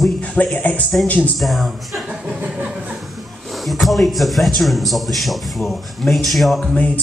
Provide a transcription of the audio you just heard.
Week, let your extensions down. Your colleagues are veterans of the shop floor, matriarch maid.